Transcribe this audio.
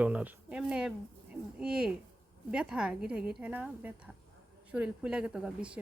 ওনার? এমনি ব্যথা, গিঠে গিঠে না ব্যথা, শরীর ফুলে গেত গা। বিশ্বের।